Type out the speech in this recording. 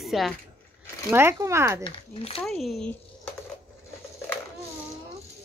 Não é, comadre? Isso aí.